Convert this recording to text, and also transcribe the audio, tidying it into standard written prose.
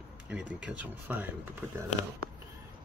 Anything catch on fire, we can put that out.